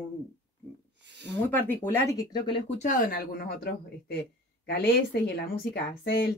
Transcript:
Muy particular y que creo que lo he escuchado en algunos otros galeses y en la música celta.